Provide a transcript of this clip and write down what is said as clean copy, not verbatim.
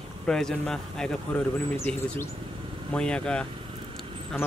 प्रयोजनमा आएका फोहोरहरू पनि मैले देखेको छु। म यहाँका आमा।